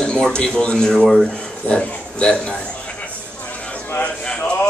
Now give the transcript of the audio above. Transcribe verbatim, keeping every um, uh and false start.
More people than there were that, that night.